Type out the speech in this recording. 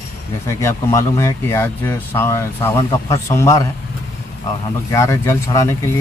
जैसा कि आपको मालूम है कि आज सावन का फर्स्ट सोमवार है और हम लोग जा रहे हैं जल चढ़ाने के लिए।